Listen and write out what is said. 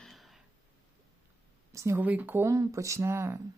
Сніговий ком почне.